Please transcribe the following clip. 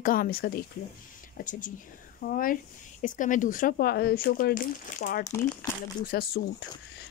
काम इसका देख लो। अच्छा जी, और इसका मैं दूसरा शो कर दूँ, पार्ट नहीं मतलब दूसरा सूट।